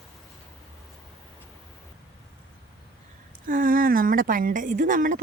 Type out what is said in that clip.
നമ്മുടെ പണ്ട് ഇത് നമ്മുടെ.